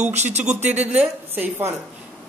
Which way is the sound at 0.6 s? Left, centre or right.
Right.